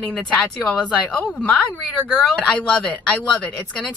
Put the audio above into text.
The tattoo, I was like, oh, mind reader girl. I love it. I love it. It's gonna